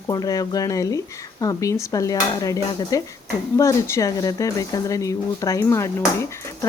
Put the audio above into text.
ಹಾಕ್ಕೊಂಡ್ರೆ ಒಗ್ಗರಣೆಯಲ್ಲಿ ಬೀನ್ಸ್ ಪಲ್ಯ ರೆಡಿ ಆಗುತ್ತೆ. ತುಂಬ ರುಚಿಯಾಗಿರುತ್ತೆ. ಬೇಕಂದರೆ ನೀವು ಟ್ರೈ ಮಾಡಿ ನೋಡಿ.